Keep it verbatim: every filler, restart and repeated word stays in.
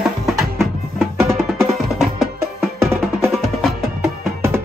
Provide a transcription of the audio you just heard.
(no speech)